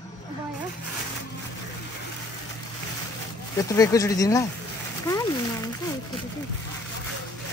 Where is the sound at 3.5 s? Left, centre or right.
Centre.